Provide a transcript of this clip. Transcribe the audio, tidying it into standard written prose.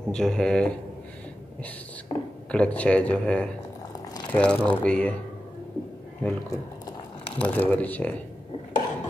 जो है इस कड़क चाय जो है तैयार हो गई है, बिल्कुल मज़े वाली चाय।